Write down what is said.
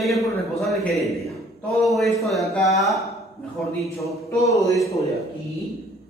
Por el responsable gerente. Todo esto de acá, mejor dicho, todo esto de aquí,